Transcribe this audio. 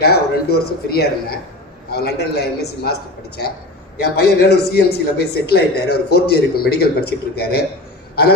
ஒரு 2 வருஷம் ஃப்ரீயாக இருந்தேன். அவன் லண்டனில் எம்எஸ்சி மாஸ்டர் படித்தேன். என் பையன் வேலூர் சிஎம்சியில் போய் செட்டில் ஆகிட்டார். ஒரு 4th year இப்போ மெடிக்கல் படிச்சுட்டு இருக்காரு. அதனால்.